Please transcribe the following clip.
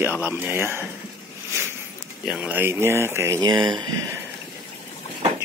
Alamnya ya. Yang lainnya kayaknya.